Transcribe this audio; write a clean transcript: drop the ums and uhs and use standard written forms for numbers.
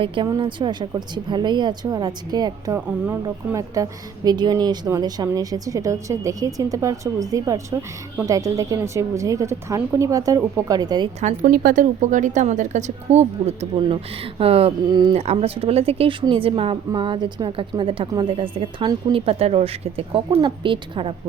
কেমন আছো? আশা করছি ভালোই আছো। আর আজকে একটা অন্যরকম একটা ভিডিও নিয়ে এসে তোমাদের সামনে এসেছি। সেটা হচ্ছে, দেখেই চিনতে পারছো, বুঝতেই পারছো এবং টাইটেল দেখে নিশ্চয়ই বুঝেই গেছো, থানকুনি পাতার উপকারিতা। এই থানকুনি পাতার উপকারিতা আমাদের কাছে খুব গুরুত্বপূর্ণ। আমরা ছোটোবেলা থেকেই শুনি যে মা জেঠিমা, কাকিমাদের, ঠাকুমাদের কাছ থেকে থানকুনি পাতার রস খেতে, কখন না পেট খারাপ।